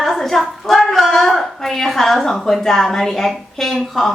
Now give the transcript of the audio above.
เข้าสู่ช่องวันเวอร์วันนี้นะคะเราสองคนจะมา react เพลงของ